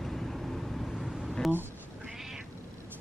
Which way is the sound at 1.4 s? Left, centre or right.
Centre.